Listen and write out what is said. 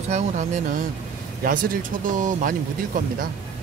사용을 하면은 야스릴 쳐도 많이 무딜 겁니다.